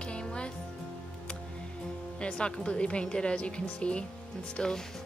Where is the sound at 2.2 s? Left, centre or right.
Left.